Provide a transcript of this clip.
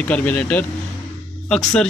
Carburettor अक्सर।